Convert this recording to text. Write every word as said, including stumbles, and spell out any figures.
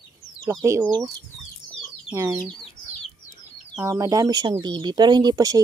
Laki oh. Yan. Uh, madami siyang baby. Pero hindi pa siya.